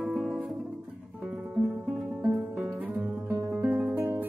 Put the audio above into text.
(no speech)